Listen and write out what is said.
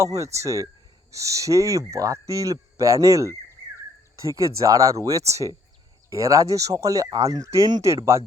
হয়েছে, সেই বাতিল প্যানেল থেকে যারা রয়েছে এরা যে সকলে আনটেন্টেড বা।